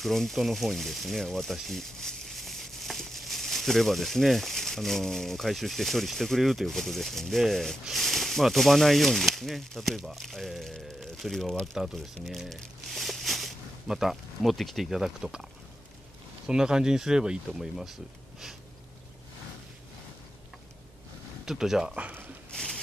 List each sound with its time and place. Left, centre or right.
0.0 s speech: centre
11.0 s a sound: centre
11.6 s speech: centre
16.4 s speech: centre
21.5 s speech: centre
21.9 s speech: right
22.5 s a sound: centre